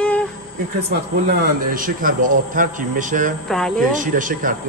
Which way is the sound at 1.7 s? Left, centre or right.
Right.